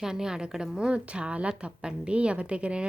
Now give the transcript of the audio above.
అడగడము చాలా తప్పండి. ఎవరి దగ్గరైనా.